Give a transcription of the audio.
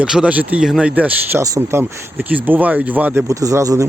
Якщо навіть ти їх знайдеш з часом, там якісь бувають вади, бо ти зразу не